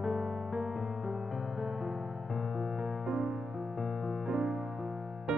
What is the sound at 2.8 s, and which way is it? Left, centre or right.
Music, right.